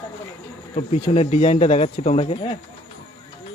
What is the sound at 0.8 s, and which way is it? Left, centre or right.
Speech, left.